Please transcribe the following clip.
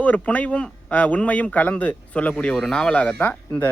ஒரு புனைவும் உண்மையும் கலந்து சொல்லக்கூடிய ஒரு நாவலாகத்தான் இந்த